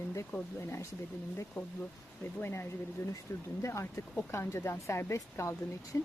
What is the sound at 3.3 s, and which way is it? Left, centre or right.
A woman's voice, left.